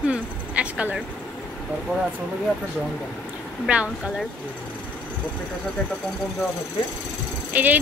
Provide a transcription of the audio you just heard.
Ash colour. তারপরে আছে হলো গিয়ে আপনার brown colour. Brown colour. প্রত্যেকটার সাথে একটা পমপম দেওয়া থাকবে। এই যে।